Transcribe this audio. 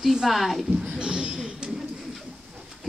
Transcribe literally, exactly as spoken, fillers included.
Divide.